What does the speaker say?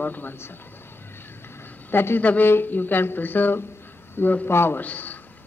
About oneself. That is the way you can preserve your powers.